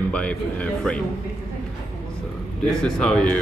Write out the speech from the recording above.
By frame. So this is how you